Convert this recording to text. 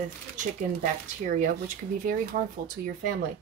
Chicken bacteria, which can be very harmful to your family.